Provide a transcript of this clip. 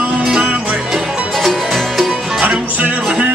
On my way. I don't sell a